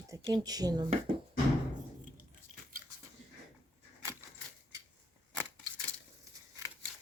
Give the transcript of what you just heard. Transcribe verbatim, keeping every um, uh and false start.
Таким чином.